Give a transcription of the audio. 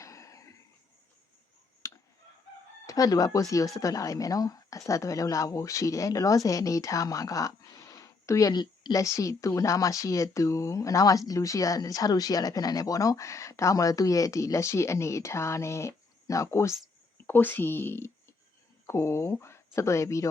တစ်ဖက်လူကကိုယ့်ဆီကိုဆက်သွယ်လာလိမ့်မယ်နော်အဆက်အသွယ်လုပ်လာဖို့ရှိတယ်လောလောဆယ်အနေထားမှာကသူ့ရဲ့လက်ရှိသူ့အနားမှာရှိတဲ့သူအနားမှာလူရှိရတခြားလူရှိရလည်းဖြစ်နိုင်တယ်ပေါ့နော်ဒါမှမဟုတ်သူ့ရဲ့ဒီလက်ရှိအနေအထားနဲ့နော်ကိုကိုဆီကိုဆက်သွယ်ပြီးတော့။